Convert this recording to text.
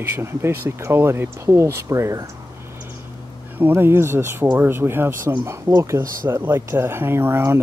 I basically call it a pool sprayer. And what I use this for is we have some locusts that like to hang around.